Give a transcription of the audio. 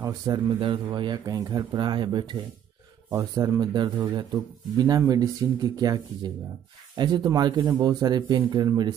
और सर में दर्द हुआ या कहीं घर पर आए बैठे और सर में दर्द हो गया तो बिना मेडिसिन के क्या कीजिएगा। ऐसे तो मार्केट में बहुत सारे pain killer medicine.